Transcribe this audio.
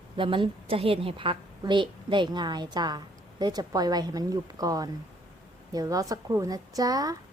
แล้วมันจะเฮ็ดให้ผักเละได้ง่ายจ้าเลยจะปล่อยไว้ให้มันยุบก่อน เดี๋ยวรอสักครู่นะจ๊ะ